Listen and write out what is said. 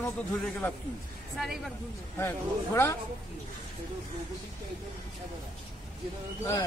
মতো ধরে রেখে লাভ কি? স্যার, এইবার ঘুরবো। হ্যাঁ, ঘোড়া। হ্যাঁ।